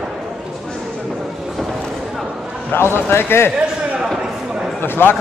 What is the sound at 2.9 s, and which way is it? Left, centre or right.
Speech, left.